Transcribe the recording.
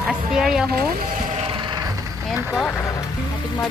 Asteria Homes. Ayan po. Ating mga